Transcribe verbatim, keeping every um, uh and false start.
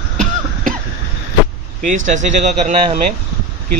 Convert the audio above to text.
Paste ऐसे जगह करना है हमें कि।